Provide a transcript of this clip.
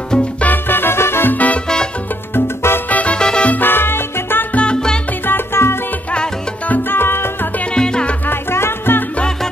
Ay, que tanto cuento y tanta lija y total no tiene nada. Ay, caramba.